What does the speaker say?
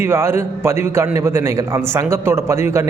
6 பதிவுக்கான நிபந்தனைகள். அந்த சங்கத்தோட பதிவுக்கான.